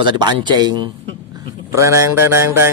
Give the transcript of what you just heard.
Usah dipancing. Teng teng teng teng.